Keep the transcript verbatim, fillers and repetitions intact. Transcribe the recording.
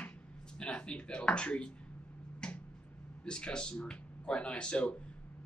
And I think that'll treat this customer quite nice. So.